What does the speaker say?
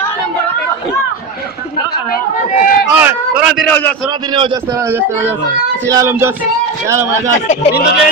Oy, turang diri, Jos, turang diri, Jos, turang, Jos, turang, Jos. Silalom, Jos. Silalom, Jos. Nindot.